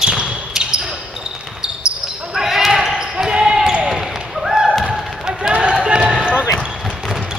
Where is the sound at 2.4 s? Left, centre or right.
Centre.